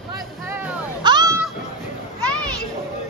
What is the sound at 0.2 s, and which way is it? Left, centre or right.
Music, centre.